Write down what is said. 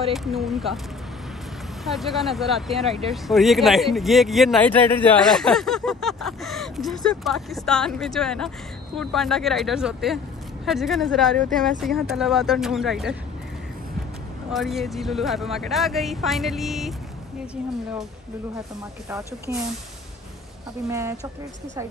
और एक नून का। हर जगह नज़र आते हैं राइडर्स। और ये नाइट राइडर जा रहा है। जैसे पाकिस्तान में जो है ना फूड पांडा के राइडर्स होते हैं, हर जगह नज़र आ रहे होते हैं, वैसे यहाँ तलाबात और नून राइडर। और ये जी लुलु हाइपर मार्केट आ गई फाइनली। ये जी हम लोग लुलु हाइपर मार्केट आ चुके हैं। अभी मैं चॉकलेट्स की साइड।